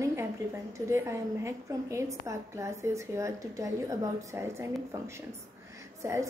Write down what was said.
Morning everyone. Today I am Mehak from 8th Spark class is here to tell you about cells and its functions. Cells